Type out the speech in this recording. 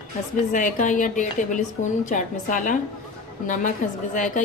हस्ब ज़ायका या 1.5 table spoon chaat masala, नमक हस्ब ज़ायका।